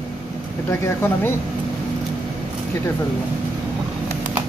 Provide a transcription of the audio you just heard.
এটাকে এখন আমি কেটে ফেলবো।